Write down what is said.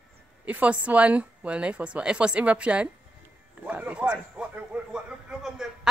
The first one, well, not the first one, the first eruption. Look up there.